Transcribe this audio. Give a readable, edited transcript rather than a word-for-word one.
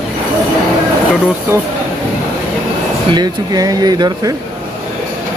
तो दोस्तों ले चुके हैं ये इधर से।